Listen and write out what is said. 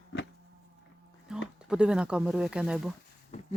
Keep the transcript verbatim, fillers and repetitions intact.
О, ти подиви на камеру, яке небо.